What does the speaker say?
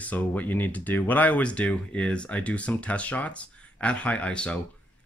So what you need to do, what I always do is I do some test shots at high ISO.